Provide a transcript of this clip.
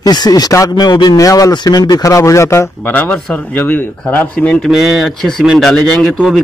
इस स्टॉक में वो भी नया वाला सीमेंट भी खराब हो जाता है। बराबर सर, जब खराब सीमेंट में अच्छे सीमेंट डाले जाएंगे तो वो भी।